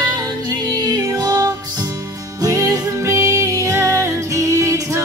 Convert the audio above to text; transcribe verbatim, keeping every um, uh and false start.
And he walks with me and he.